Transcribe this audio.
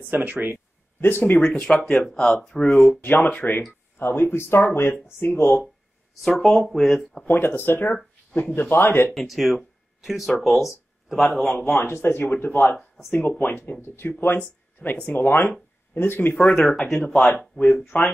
symmetry. This can be reconstructed through geometry. If we start with a single circle with a point at the center, we can divide it into two circles, divided along a line, just as you would divide a single point into 2 points to make a single line. And this can be further identified with triangles.